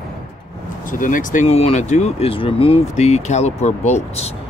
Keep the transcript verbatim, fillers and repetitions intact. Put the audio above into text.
So the next thing we wanna do is remove the caliper bolts.